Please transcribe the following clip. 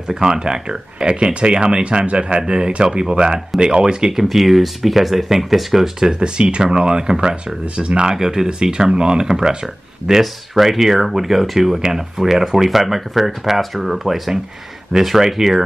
The contactor. I can't tell you how many times I've had to tell people that. They always get confused because they think this goes to the C terminal on the compressor. This does not go to the C terminal on the compressor. This right here would go to, again, if we had a 45 microfarad capacitor we're replacing, this right here.